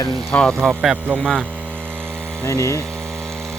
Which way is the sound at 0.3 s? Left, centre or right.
Left.